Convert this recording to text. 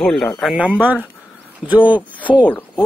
Holder. And number जो 4 वो।